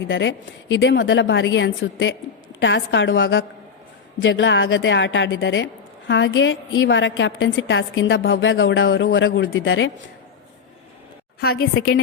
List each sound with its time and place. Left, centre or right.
0.1 s a woman's voice: left
11.3 s a woman's voice: left